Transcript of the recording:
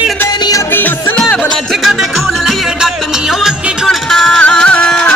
دے نی عادی۔ بس محفلاں چ کدے کھول لئیے ڈٹ نی، اوہ کی گن تاں۔